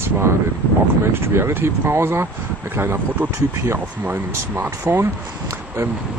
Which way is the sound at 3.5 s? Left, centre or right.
Right.